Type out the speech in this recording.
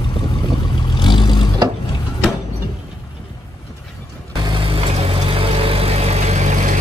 (no speech)